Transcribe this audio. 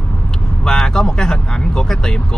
Và có một cái hình ảnh của cái tiệm của.